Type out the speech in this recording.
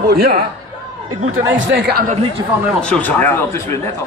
Ja. Ik moet ineens denken aan dat liedje van, want zo zaten we dat is weer net al.